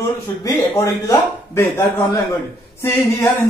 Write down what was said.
Should be according to the base. That one I'm going to see here in.